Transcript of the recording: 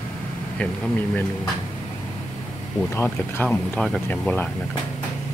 เห็นเขามีเมนู หมูทอดกับข้าวหมูทอดกระเทียมโบราณนะครับ